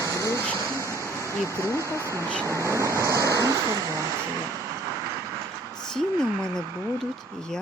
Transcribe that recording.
Бочки і друга смачна консервація. Ціни в мене будуть.